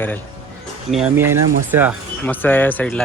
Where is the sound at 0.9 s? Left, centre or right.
Centre.